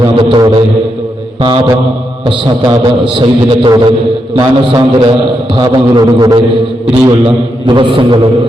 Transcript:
അനുതാപത്തോടെ, പാപ പശ്ചാത്താപ ചൈതന്യത്തോടെ, മാനസാന്തര ഭാവങ്ങളോടുകൂടെ ഇനിയുള്ള ദിവസങ്ങളും.